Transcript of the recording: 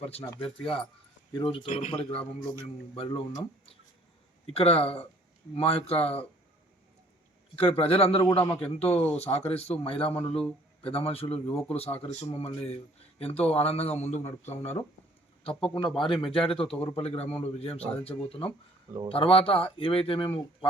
పరిచిన అభ్యర్థిగా ఈరోజు తొగరపల్లి గ్రామంలో మేము బరిలో ఉన్నాం. ఇక్కడ మా యొక్క ఇక్కడ ప్రజలందరూ కూడా మాకు ఎంతో సహకరిస్తూ, మహిళామణులు, పెద్ద మనుషులు, యువకులు సహకరిస్తూ మమ్మల్ని ఎంతో ఆనందంగా ముందుకు నడుపుతూ ఉన్నారు. తప్పకుండా భారీ మెజారిటీతో తొగరపల్లి గ్రామంలో విజయం సాధించబోతున్నాం. తర్వాత ఏవైతే మేము